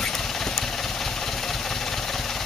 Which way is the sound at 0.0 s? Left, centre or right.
Centre.